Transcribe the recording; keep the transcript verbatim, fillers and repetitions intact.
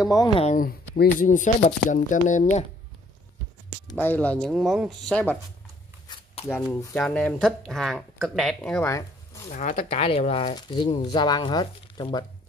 Món hàng nguyên zin xé bịch dành cho anh em nhé. Đây là những món xé bịch dành cho anh em thích hàng cực đẹp nha các bạn. Đó, tất cả đều là zin Japan hết trong bịch.